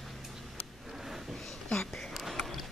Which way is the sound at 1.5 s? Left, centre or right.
Left.